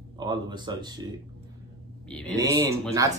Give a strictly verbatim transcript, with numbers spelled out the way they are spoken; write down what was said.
All of us such shit. Yeah, and then, not